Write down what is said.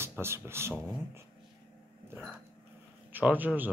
Possible sound. There. Chargers.